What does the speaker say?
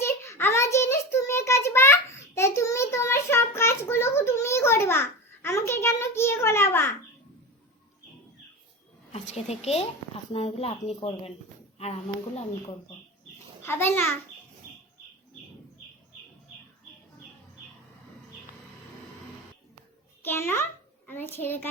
আমার জিনিস তুমি কাচবা, তাই তুমি তোমার সব কাজগুলো তুমিই করবা, আমাকে কেন কি করাবা? আজকে থেকে আপনারগুলো আপনি করবেন আর আমারগুলো আমি করব। হবে না। কেন? আমার ছেলে।